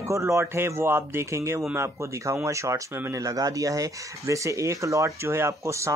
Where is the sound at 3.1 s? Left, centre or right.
Right.